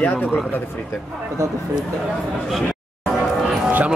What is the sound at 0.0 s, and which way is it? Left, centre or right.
Speech, left.